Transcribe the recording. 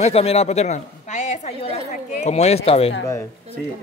Esta, mira, Paterna. Esa yo la saqué. Como esta, ve. Sí.